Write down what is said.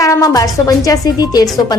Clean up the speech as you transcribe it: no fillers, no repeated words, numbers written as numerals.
1285થી 1315.